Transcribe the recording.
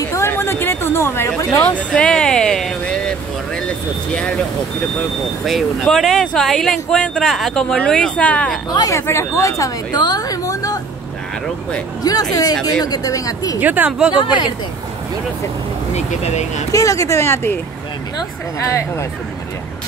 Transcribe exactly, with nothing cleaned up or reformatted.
Y todo el mundo quiere tu número. ¿Por qué? No sé. Quiero ver por redes sociales o quiero ver por Facebook. Una Por eso, ahí la encuentra como No, Luisa. No, oye, pero escúchame, todo el mundo. Claro, pues. Yo no sé qué es lo que te ven a ti. Yo tampoco, porque. Yo no sé ni qué me ven a mí. ¿Qué es lo que te ven a ti? No sé. A ver. Todo eso, número ya.